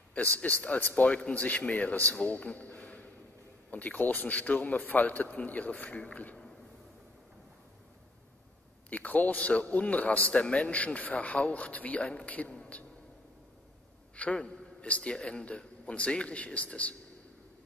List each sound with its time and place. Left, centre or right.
0.1 s a man's voice: left
8.9 s a man's voice: left
14.1 s a man's voice: left